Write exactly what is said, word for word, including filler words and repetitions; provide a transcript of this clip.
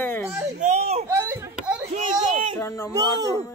No! Sana. No!